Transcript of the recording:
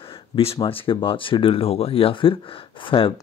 20 मार्च के बाद शेड्यूल्ड होगा या फिर फेब।